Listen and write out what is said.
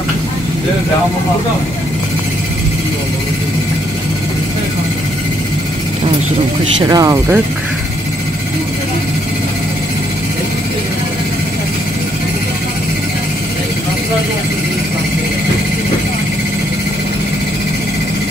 Erzurum kaşarı aldık.